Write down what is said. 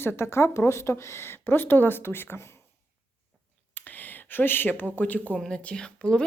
Така просто, просто ластуська. Що ще по котікомнаті? Половину.